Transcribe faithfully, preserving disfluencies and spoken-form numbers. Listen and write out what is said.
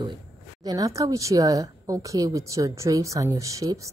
Then after which you are okay with your drapes and your shapes,